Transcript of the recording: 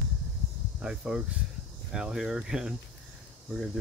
Hi folks, Al here again. We're going to do